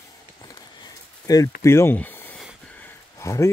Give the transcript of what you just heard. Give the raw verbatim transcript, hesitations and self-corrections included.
El Pilón. Arriba.